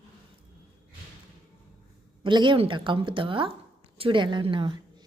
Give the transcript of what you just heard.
ఇలాగే ఉంటా కంపుతావా? చూడు ఎలా ఉన్నావా.